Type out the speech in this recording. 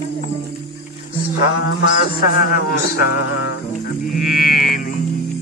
Sama sa usa ka bini.